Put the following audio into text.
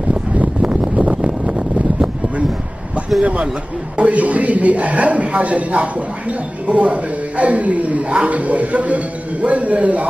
منا بحث جمال. حوايج اخرين، mais اهم حاجة اللي نعرفوها إحنا هو العقل والفكر.